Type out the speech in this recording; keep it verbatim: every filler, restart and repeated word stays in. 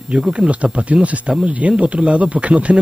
Yo creo que en los tapatíos nos estamos yendo a otro lado porque no tenemos.